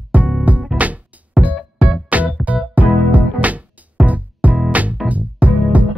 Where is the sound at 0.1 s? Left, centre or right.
Right.